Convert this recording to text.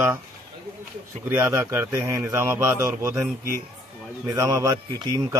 शुक्रिया अदा करते हैं निज़ामाबाद और बोधन की निज़ामाबाद की टीम का।